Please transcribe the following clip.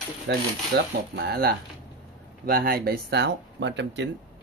Lên dùm shop một mã là 3276 390.